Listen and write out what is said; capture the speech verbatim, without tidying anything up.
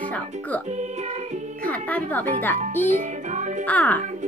少个？看芭比宝贝的一、二。